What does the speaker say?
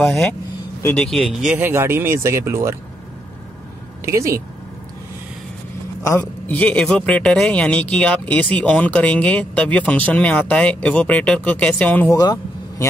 है। तो देखिए ये है गाड़ी में इस जगह ब्लोअर, ठीक है जी। अब ये एवोपरेटर है, यानी कि आप एसी ऑन करेंगे तब ये फंक्शन में आता है। एवोपरेटर को कैसे ऑन होगा,